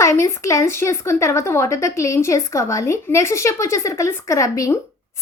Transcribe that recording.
5 minutes cleanse చేసుకున్న తర్వాత వాటర్తో క్లీన్ చేసుకోవాలి. నెక్స్ట్ స్టెప్ వచ్చేసరికి స్క్రబ్బింగ్.